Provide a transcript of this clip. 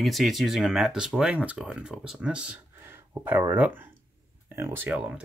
You can see it's using a matte display. Let's go ahead and focus on this. We'll power it up and we'll see how long it takes.